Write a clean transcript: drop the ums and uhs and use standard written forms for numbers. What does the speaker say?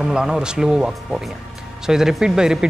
நார்மலான ஒரு slow walk போவீங்க. ஸோ இதை repeat by repeat.